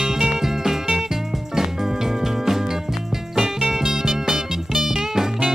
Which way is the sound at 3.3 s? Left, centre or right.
Centre.